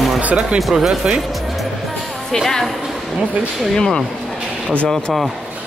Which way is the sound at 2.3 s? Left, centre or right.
Centre.